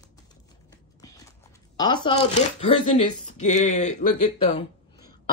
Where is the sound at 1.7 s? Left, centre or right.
Centre.